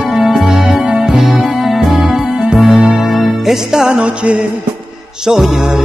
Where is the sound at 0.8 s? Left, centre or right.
Centre.